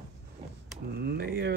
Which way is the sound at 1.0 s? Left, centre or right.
Right.